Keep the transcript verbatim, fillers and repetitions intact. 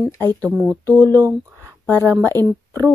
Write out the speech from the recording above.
Ay tumutulong para ma-improve.